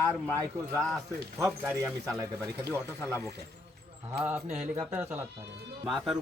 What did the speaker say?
আর মাইকো যা আছে সব গাড়ি আমি চালাতে পারি, খালি অটো চালাবো কে? হ্যাঁ, আপনি হেলিকপ্টারও চালাতে পারেন। মাথার।